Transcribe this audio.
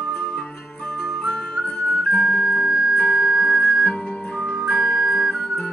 (no speech)